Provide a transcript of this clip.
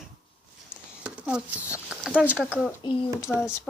Вот, так же, как и у Twilight.